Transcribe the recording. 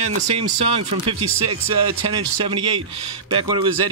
And the same song from 56, 10-inch 78, back when it was Eddie.